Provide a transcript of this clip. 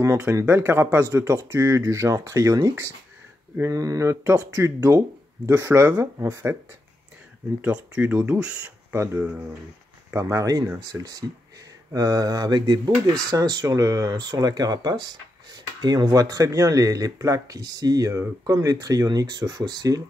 Vous montre une belle carapace de tortue du genre Trionyx, une tortue d'eau, de fleuve en fait, une tortue d'eau douce, pas marine celle-ci, avec des beaux dessins sur la carapace. Et on voit très bien les plaques ici, comme les Trionyx fossiles.